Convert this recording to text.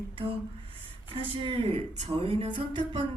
사실 저희는 선택받는.